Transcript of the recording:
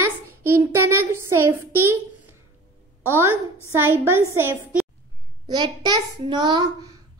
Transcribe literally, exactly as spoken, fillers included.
As internet safety or cyber safety. Let us know.